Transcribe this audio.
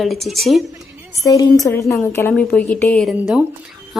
அடிச்சிச்சு. சரின்னு சொல்லிட்டு நாங்கள் கிளம்பி போய்கிட்டே இருந்தோம்.